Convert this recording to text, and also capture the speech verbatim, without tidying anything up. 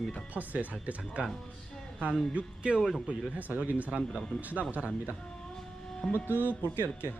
퍼스에 살 때 잠깐 한 육 개월 정도 일을 해서 여기 있는 사람들하고 좀 친하고 잘 압니다. 한번 쭉 볼게요, 이렇게.